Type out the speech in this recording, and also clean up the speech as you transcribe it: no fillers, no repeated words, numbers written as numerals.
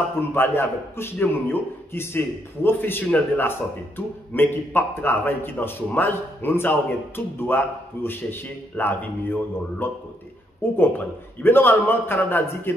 Pou nou pale avèk kouch de moun yo ki se pwofesyonèl de la sante tou, men ki pap travay, ki nan chomaj, moun sa yo gen tout dwa pou yo chèche lavi miyò yon lòt kote. Ou konprann? Ebyen nòmalman, Kanada di ke.